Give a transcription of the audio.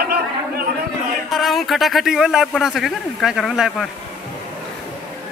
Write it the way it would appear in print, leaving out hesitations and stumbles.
आ रहा हूँ खटाखटी वो लाइव बना सकेगा ना, क्या करूँगा लाइव पर।